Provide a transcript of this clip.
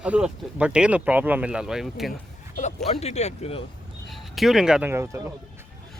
ಅದು ಅಷ್ಟೇ. ಬಟ್ ಏನು ಪ್ರಾಬ್ಲಮ್ ಇಲ್ಲ ಅಲ್ವಾ ಇವಕ್ಕೇನು? ಅಲ್ಲ, ಕ್ವಾಂಟಿಟಿ ಆಗ್ತಿದೆ ಅದು. ಕ್ಯೂರಿಂಗ್ ಆದಂಗೆ ಆಗುತ್ತಲ್ಲ.